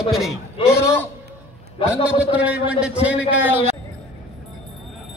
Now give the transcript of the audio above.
వీరు గంగపుత్రుడైనటువంటి చేనికాయలు.